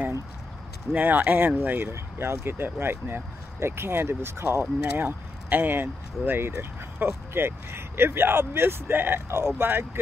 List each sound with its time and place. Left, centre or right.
0.9 s speech: right
1.9 s speech: right